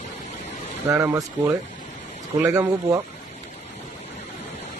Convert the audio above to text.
ഇതാണ് നമ്മുടെ സ്കൂള്. സ്കൂളിലേക്ക് നമുക്ക് പോവാം.